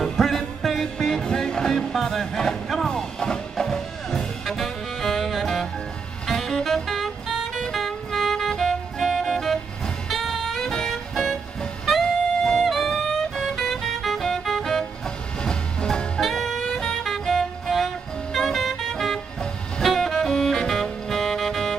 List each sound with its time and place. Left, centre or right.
0.0 s music: centre
7.6 s saxophone: centre
10.0 s music: centre
16.2 s saxophone: centre
19.8 s music: centre
20.2 s saxophone: centre